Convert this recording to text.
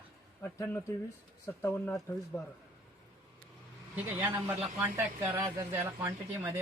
9823572812. ठीक आहे, या नंबरला कॉन्टॅक्ट करा जर याला क्वांटिटीमध्ये.